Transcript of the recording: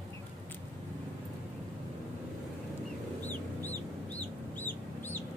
(no speech)